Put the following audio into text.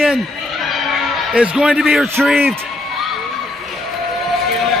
Is going to be retrieved.